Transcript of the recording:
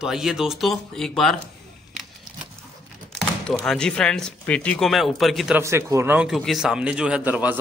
तो आइए दोस्तों एक बार, तो हाँ जी फ्रेंड्स, पेटी को मैं ऊपर की तरफ से खोल रहा हूँ क्योंकि सामने जो है दरवाज़ा।